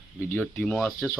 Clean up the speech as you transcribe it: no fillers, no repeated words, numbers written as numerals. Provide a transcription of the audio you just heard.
বিডিওর টিমও আসছে।